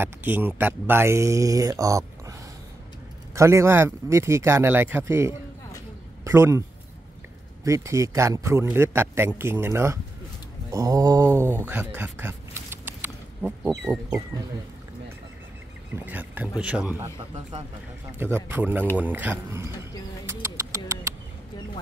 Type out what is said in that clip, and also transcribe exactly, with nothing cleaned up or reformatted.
ตัดกิ่งตัดใบ ออก เขาเรียกว่าวิธีการอะไรครับพี่ พรุน วิธีการพรุนหรือตัดแต่งกิ่งอะเนาะ โอ้ครับครับครับ อุ๊บอุ๊บอุ๊บอุ๊บ นะครับท่านผู้ชม แล้วก็พรุนองุ่นครับ เจอไอ้นี่เจอเจอหนวด